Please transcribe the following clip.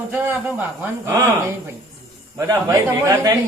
આપણે ભાગવાન હા. નહીં ભાઈ. બધા ભાઈ ભેગા થઈને.